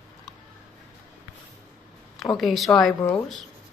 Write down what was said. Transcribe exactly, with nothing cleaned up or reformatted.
Okay, so eyebrows.